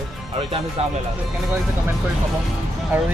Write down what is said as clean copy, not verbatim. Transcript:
আৰু এতিয়া আমি যাওঁ মেলা। কেনেকুৱা লাগিছে কমেণ্ট কৰি ক'ব। আৰু।